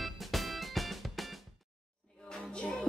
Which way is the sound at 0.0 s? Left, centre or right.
Centre.